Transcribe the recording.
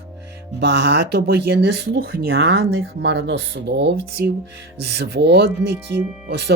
Багато бо є неслухняних, марнословців, зводників,